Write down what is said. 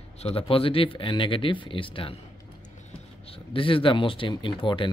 So the positive and negative is done. So this is the most important.